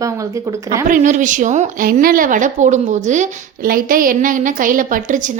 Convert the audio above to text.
உங்களுக்கு கொடுக்குறேன். அப்புறம் இன்னொரு விஷயம், எண்ணெயில் வடை போடும்போது லைட்டாக எண்ணெய் கையில் பட்டுருச்சுன்னா.